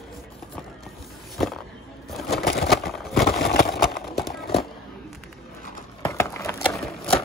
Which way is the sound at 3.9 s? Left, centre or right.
Centre.